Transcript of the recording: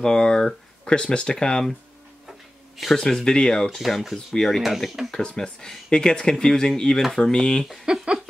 Our Christmas to come. Christmas video to come, because we already had the Christmas. It gets confusing even for me.